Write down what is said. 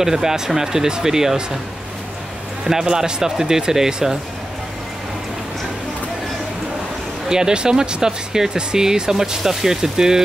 Go to the bathroom after this video, so. And I have a lot of stuff to do today, so. Yeah, there's so much stuff here to see, so much stuff here to do.